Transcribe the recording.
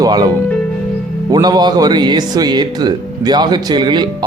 வாழவும். உணவாக வரும் இயேசுவை ஏற்று தியாகச் செயல்களில்.